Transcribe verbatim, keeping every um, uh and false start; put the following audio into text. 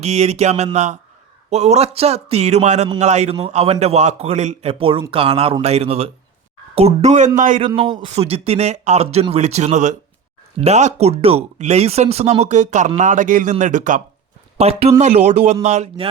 അംഗീകരിക്കാമെന്ന ഉറച്ച തീരുമാനങ്ങളായിരുന്നു അവന്റെ വാക്കുകളിൽ എപ്പോഴും കാണാറുണ്ടായിരുന്നത്. കുഡ്ഡു എന്നായിരുന്നു സുജിത്തിനെ അർജുൻ വിളിച്ചിരുന്നത്. ഡാ കുഡ്ഡു, ലൈസൻസ് നമുക്ക് കർണാടകയിൽ നിന്നെടുക്കാം. പറ്റുന്ന ലോഡ് വന്നാൽ ഞാൻ.